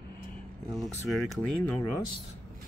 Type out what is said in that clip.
It looks very clean, no rust.